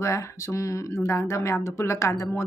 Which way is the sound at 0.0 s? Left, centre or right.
Left.